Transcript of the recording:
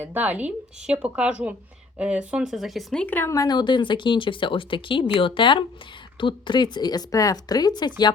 Далі ще покажу сонцезахисний крем. У мене один закінчився, ось такий біотерм. Тут 30, SPF 30, я